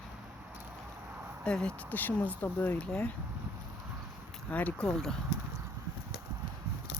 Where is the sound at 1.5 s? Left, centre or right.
Centre.